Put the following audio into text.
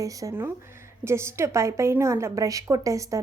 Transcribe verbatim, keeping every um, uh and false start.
వేసాను. జస్ట్ పై పైన అలా బ్రష్ కొట్టేస్తాను.